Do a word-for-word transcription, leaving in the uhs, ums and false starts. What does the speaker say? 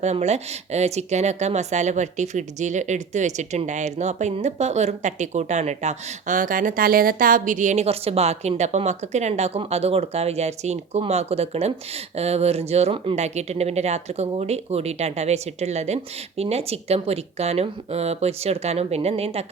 അപ്പോൾ നമ്മൾ ചിക്കനൊക്കെ മസാല പുരട്ടി ഫ്രിഡ്ജിൽ എടുത്ത് വെച്ചിട്ടുണ്ടായിരുന്നു. അപ്പോൾ ഇന്നിപ്പോൾ വെറും തട്ടിക്കൂട്ടാണ് കേട്ടോ. കാരണം തലേന്നത്തെ ആ ബിരിയാണി കുറച്ച് ബാക്കിയുണ്ട്. അപ്പോൾ മക്കൾക്ക് രണ്ടാൾക്കും അത് കൊടുക്കാൻ വിചാരിച്ച് എനിക്കും ഉമ്മാക്കും ഇതൊക്കെ വെറുംചോറും ഉണ്ടാക്കിയിട്ടുണ്ട്. പിന്നെ രാത്രിക്കും കൂടി കൂടിയിട്ടാണ് കേട്ടോ വെച്ചിട്ടുള്ളത്. പിന്നെ ചിക്കൻ പൊരിക്കാനും പൊരിച്ചു കൊടുക്കാനും പിന്നെ എന്തെങ്കിലും.